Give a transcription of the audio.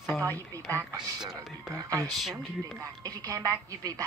I thought you'd be back. I said I'd be back. I assumed you'd be back. If you came back, you'd be back.